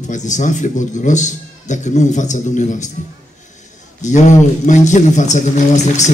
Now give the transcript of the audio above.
Poate să afle Botgros, dacă nu în fața dumneavoastră. Eu mă închin în fața dumneavoastră.